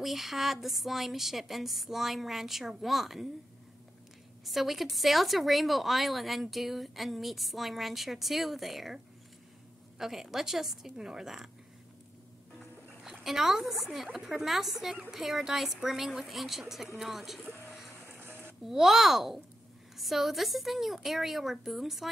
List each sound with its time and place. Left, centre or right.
0.0 s a woman's voice: centre
4.5 s a woman's voice: centre
13.0 s a woman's voice: centre
18.2 s a sound: right
18.6 s a woman's voice: centre